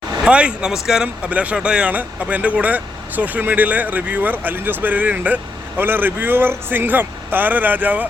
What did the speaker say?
Hi, നമസ്കാരം. അഭിലാഷ് ഏട്ടായിയാണ്. അപ്പോൾ എന്റെ കൂടെ സോഷ്യൽ മീഡിയയിലെ റിവ്യൂവർ അലിൻ ജോസ് പെരേര ഉണ്ട്. അതുപോലെ റിവ്യൂവർ സിംഹം താരരാജാവ്.